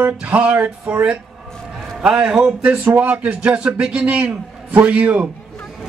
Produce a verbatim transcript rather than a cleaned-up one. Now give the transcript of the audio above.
Worked hard for it. I hope this walk is just a beginning for you.